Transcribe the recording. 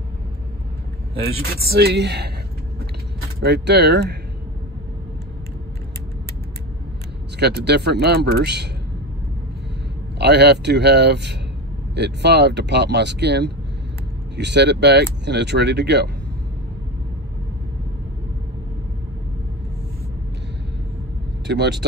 As you can see, right there, it's got the different numbers. I have to have it 5 to pop my skin. You set it back and it's ready to go. Too much.